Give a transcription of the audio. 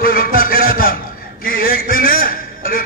कोई वक्ता कह रहा था कि एक दिन अगर।